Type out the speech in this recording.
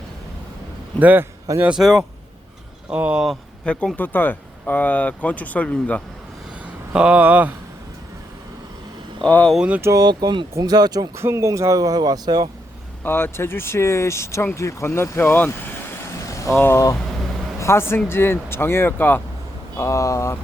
네, 안녕하세요. 백공토탈 건축설비입니다. 오늘 조금 공사가 좀 큰 공사가 왔어요. 제주시 시청 길 건너편 하승진 정형외과.